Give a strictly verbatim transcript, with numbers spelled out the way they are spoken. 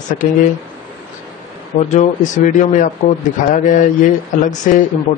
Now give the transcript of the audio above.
सकेंगे। और जो इस वीडियो में आपको दिखाया गया है ये अलग से इम्पोर्टेंट।